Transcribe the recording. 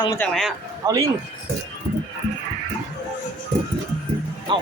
มาจากไหนอ่ะ เอาลิง เอา